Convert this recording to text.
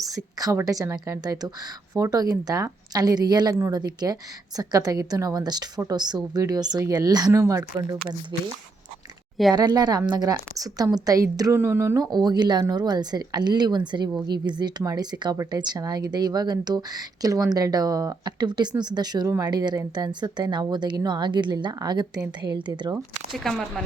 ಸಿಕ್ಕಾಪಟ್ಟೆ ಚೆನ್ನಾಗಿ ಕಾಣ್ತಾಯಿತ್ತು. ಫೋಟೋಗಿಂತ ಅಲ್ಲಿ ರಿಯಲಾಗಿ ನೋಡೋದಕ್ಕೆ ಸಖತ್ತಾಗಿತ್ತು. ನಾವು ಒಂದಷ್ಟು ಫೋಟೋಸು, ವೀಡಿಯೋಸು ಎಲ್ಲನೂ ಮಾಡಿಕೊಂಡು ಬಂದ್ವಿ. ಯಾರೆಲ್ಲ ರಾಮನಗರ ಸುತ್ತಮುತ್ತ ಇದ್ರೂ ಹೋಗಿಲ್ಲ ಅನ್ನೋರು ಅಲ್ಲಿ ಒಂದ್ಸರಿ ಹೋಗಿ ವಿಸಿಟ್ ಮಾಡಿ, ಸಿಕ್ಕಾಪಟ್ಟೆ ಚೆನ್ನಾಗಿದೆ. ಇವಾಗಂತೂ ಕೆಲವೊಂದೆರಡು ಆ್ಯಕ್ಟಿವಿಟೀಸ್ನು ಸುಧಾ ಶುರು ಮಾಡಿದ್ದಾರೆ ಅಂತ ಅನಿಸುತ್ತೆ. ನಾವು ಹೋದಾಗ ಇನ್ನೂ ಆಗಿರಲಿಲ್ಲ, ಆಗುತ್ತೆ ಅಂತ ಹೇಳ್ತಿದ್ರು. ಚಿಕ್ಕಮ್ಮರ ಮನೆ.